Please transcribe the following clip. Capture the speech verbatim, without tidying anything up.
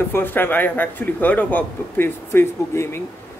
The first time I have actually heard of Facebook gaming.